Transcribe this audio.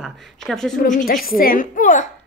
Čeká, přesunu Budu mít až sem.